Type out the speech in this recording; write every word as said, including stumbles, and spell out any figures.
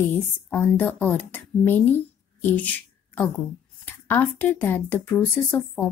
On the earth many ages ago. After that, the process of